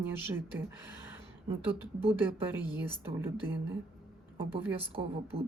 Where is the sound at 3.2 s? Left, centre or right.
Centre.